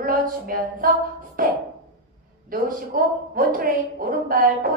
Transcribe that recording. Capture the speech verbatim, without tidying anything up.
눌러주면서 스텝 놓으시고 몬트레이 오른발.